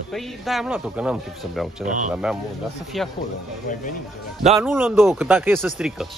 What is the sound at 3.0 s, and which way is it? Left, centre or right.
Speech, centre.